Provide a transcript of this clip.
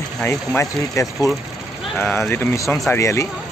আহি সোমাইছোহি তেজপুৰ যিটো মিছন চাৰিআলি।